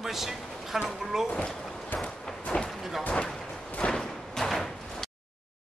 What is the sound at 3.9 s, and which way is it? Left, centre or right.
Door, centre.